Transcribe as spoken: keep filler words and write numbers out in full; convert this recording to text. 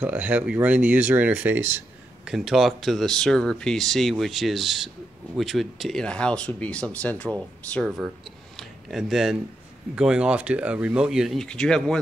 Have, you're running the user interface, can talk to the server P C, which is, which would, in a house would be some central server, and then going off to a remote unit. Could you have more